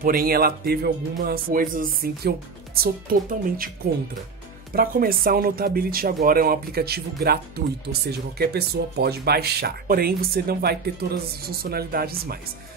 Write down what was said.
Porém, ela teve algumas coisas assim que eu sou totalmente contra. Para começar, o Notability agora é um aplicativo gratuito, ou seja, qualquer pessoa pode baixar. Porém, você não vai ter todas as funcionalidades mais.